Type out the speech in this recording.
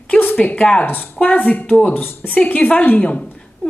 Que os pecados, quase todos, se equivaliam.